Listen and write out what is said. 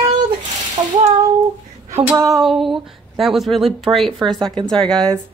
Hello. Hello. That was really bright for a second. Sorry, guys.